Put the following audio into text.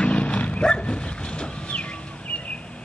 (no speech)